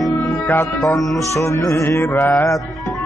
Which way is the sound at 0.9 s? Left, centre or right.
Left.